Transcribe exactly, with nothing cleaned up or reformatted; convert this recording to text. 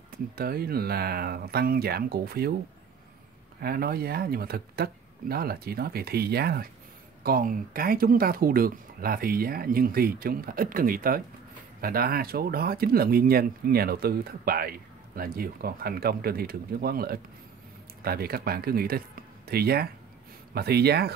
tới là tăng giảm cổ phiếu, à, nói giá, nhưng mà thực chất đó là chỉ nói về thị giá thôi. Còn cái chúng ta thu được là thị giá, nhưng thì chúng ta ít có nghĩ tới. Và đa số đó chính là nguyên nhân những nhà đầu tư thất bại là nhiều, còn thành công trên thị trường chứng khoán là ít. Tại vì các bạn cứ nghĩ tới thị giá, mà thị giá.